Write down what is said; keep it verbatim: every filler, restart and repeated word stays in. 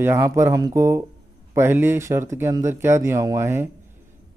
यहाँ पर हमको पहली शर्त के अंदर क्या दिया हुआ है?